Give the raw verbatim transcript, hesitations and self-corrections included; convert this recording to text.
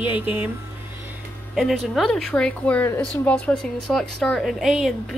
A game. And there's another trick where this involves pressing select start and A and B.